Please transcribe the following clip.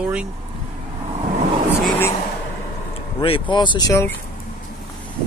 Flooring, ceiling, Ray Pasta shelf.